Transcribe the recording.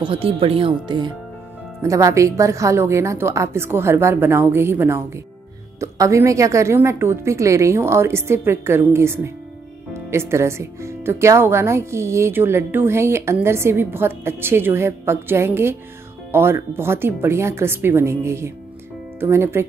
बहुत ही बढ़िया होते हैं। मतलब आप एक बार खा लोगे ना तो आप इसको हर बार बनाओगे ही बनाओगे। तो अभी मैं क्या कर रही हूँ, मैं टूथपिक ले रही हूँ और इससे प्रिक करूँगी इसमें इस तरह से। तो क्या होगा ना कि ये जो लड्डू हैं ये अंदर से भी बहुत अच्छे जो है पक जाएंगे और बहुत ही बढ़िया क्रिस्पी बनेंगे ये। तो मैंने प्रिक